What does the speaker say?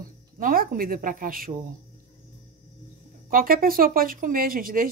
Não é comida para cachorro. Qualquer pessoa pode comer, gente, desde